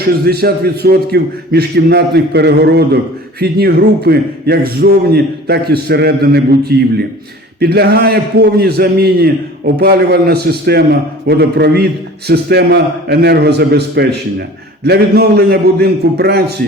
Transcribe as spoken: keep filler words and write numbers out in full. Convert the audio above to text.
шістдесят відсотків міжкімнатних перегородок, вхідні групи як ззовні, так і зсередини будівлі. Підлягає повній заміні опалювальна система, водопровід, система енергозабезпечення. Для відновлення будинку праці.